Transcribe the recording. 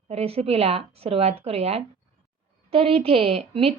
रेसिपीला सुरुवात करूयात. तर इथे मी